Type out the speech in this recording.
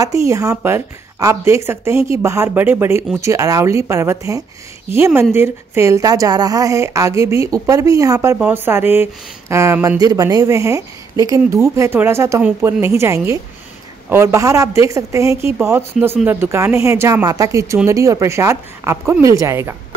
साथ ही यहाँ पर आप देख सकते हैं कि बाहर बड़े बड़े ऊंचे अरावली पर्वत हैं। ये मंदिर फैलता जा रहा है, आगे भी ऊपर भी यहाँ पर बहुत सारे मंदिर बने हुए हैं, लेकिन धूप है थोड़ा सा तो हम ऊपर नहीं जाएंगे। और बाहर आप देख सकते हैं कि बहुत सुंदर सुंदर दुकानें हैं जहाँ माता की चुनरी और प्रसाद आपको मिल जाएगा।